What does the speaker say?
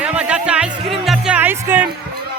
এবার যাচ্ছে আইসক্রিম, যাচ্ছে আইসক্রিম।